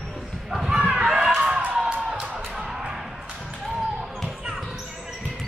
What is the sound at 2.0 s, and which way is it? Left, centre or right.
Music, right.